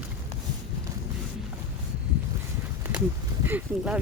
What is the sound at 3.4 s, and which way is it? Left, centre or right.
Speech, centre.